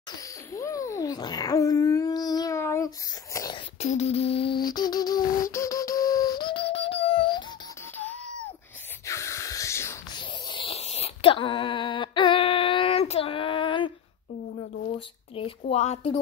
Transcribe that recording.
1, 2, 3, 4.